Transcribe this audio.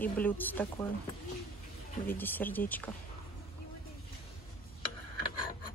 И блюдце такое в виде сердечка.